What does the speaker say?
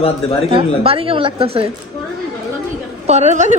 বাড়ি কেমন লাগতেছে? পরের বাড়ি।